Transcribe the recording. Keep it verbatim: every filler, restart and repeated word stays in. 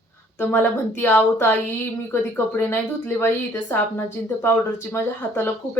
तर मला म्हणती, "आओ ताई, मी कधी कपडे नाही धुतले बाई, त्या साबणाची आणि त्या पावडरची माझ्या हाताला खूप.